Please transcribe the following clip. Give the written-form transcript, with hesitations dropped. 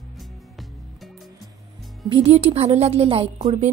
ভিডিওটি ভালো লাগলে লাইক করবেন।